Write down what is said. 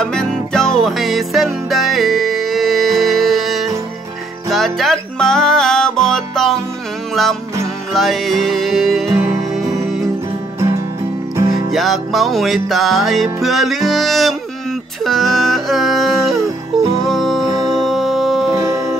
แม่นเจ้าให้เส้นใด กะจัดมาบ่ต้องลำไหล อยากเมาให้ตายเพื่อลืมเธอ